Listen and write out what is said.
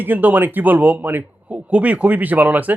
কিন্তু মানে কি বলবো, মানে খুবই খুবই বেশি ভালো লাগছে।